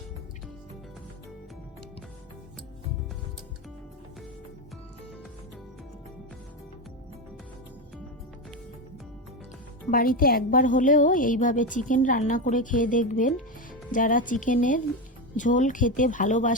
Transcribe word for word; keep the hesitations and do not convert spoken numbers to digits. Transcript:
বাড়িতে একবার হলেও এইভাবে চিকেন রান্না করে খেয়ে দেখবেন। যারা চিকেনের ঝোল খেতে ভালোবাসে।